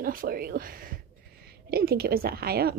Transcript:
Enough for you. I didn't think it was that high up.